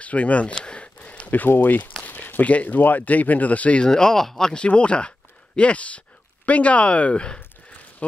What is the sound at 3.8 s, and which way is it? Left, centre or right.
Speech, centre.